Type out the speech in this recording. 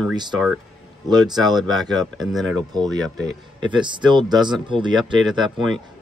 Restart, load Salad back up, and then it'll pull the update. If it still doesn't pull the update at that point,